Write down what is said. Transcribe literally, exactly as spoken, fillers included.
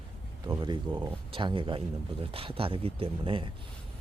또 그리고 장애가 있는 분들 다 다르기 때문에.